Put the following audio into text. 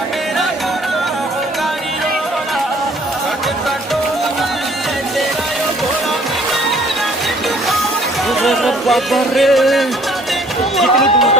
अरे बाबा रे, कितनी दूर।